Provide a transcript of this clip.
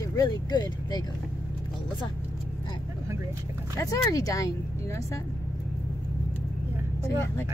Really good. There you go. Melissa. All right. I'm hungry. I should That's already dying. Do you notice that? Yeah. So yeah, look.